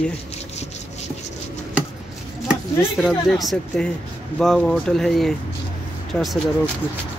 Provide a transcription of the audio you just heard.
जिस तरह आप देख सकते हैं बाग होटल है ये चारसदा रोड में।